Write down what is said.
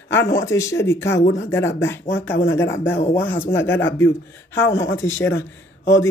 How una wan take share the car wey una gather buy, one car wey una gather buy, or one house wey una gather build? How una wan take share am? Or the